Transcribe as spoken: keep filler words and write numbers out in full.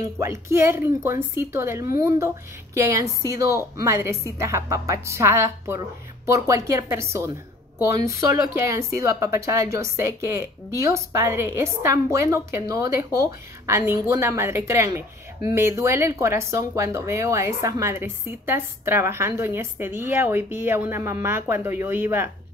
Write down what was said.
En cualquier rinconcito del mundo que hayan sido madrecitas apapachadas por, por cualquier persona. Con solo que hayan sido apapachadas, yo sé que Dios Padre es tan bueno que no dejó a ninguna madre. Créanme, me duele el corazón cuando veo a esas madrecitas trabajando en este día. Hoy vi a una mamá cuando yo iba